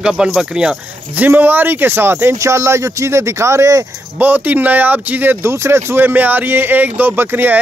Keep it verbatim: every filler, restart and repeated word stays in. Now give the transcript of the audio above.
गब्बन बकरियां जिम्मेवारी के साथ इंशाल्लाह जो चीज़ें दिखा रहे हैं बहुत ही नायाब चीज़ें दूसरे सुए में आ रही है। एक दो बकरियां।